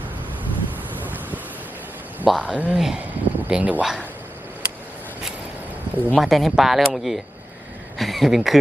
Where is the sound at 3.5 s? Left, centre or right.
Centre.